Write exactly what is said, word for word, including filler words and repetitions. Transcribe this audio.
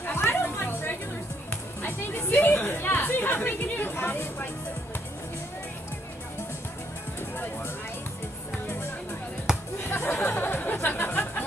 I don't like regular sweet tea. I think if you, yeah, I think if you added like some lemon to it, like some ice, it's.